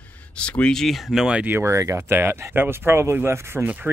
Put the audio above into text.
Squeegee, no idea where I got that. That was probably left from the